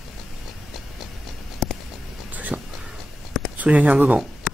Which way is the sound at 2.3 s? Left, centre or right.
Right.